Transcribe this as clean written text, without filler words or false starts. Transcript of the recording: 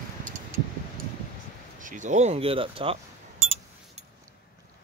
She's oiling good up top.